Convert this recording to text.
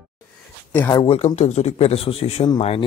Hey, hi, welcome to Exotic Pet Association. My name